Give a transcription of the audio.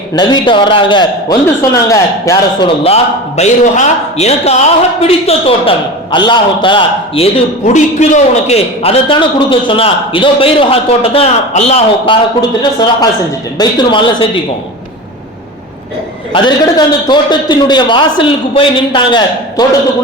நபிட்ட வர்றாங்க, வந்து சொன்னாங்க, யார சொல்லலாம், பைருஹா எனக்கு ஆக பிடித்த தோட்டம். அல்லாஹ் தஆலா எது பிடிக்குதோ உனக்கு அதைத்தானே கொடுக்க சொன்னா, இதோ பைருஹா தோட்டத்தை அல்லாஹுக்காக கொடுத்துட்டு சதகா செஞ்சுட்டேன், பைத்துல் மால்ல சேர்த்திக்கோங்க. அதற்கடுத்து அந்த தோட்டத்தினுடைய வாசலுக்கு போய் நின்றாங்க. தோட்டத்துக்குள்ள.